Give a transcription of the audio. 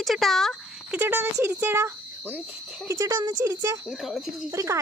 കിച്ചുട്ടാ, കിച്ചുട്ടാ ഒന്ന് ചിരിച്ചേടാ. കിച്ചുട്ടാ ഒന്ന് ചിരിച്ചേ. ഒരു.